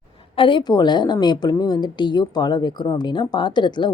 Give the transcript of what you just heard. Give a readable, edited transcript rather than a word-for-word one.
அதே போல் நம்ம எப்பொழுதுமே வந்து டீயோ பாலோ வைக்கிறோம் அப்படின்னா பாத்திரத்தில்.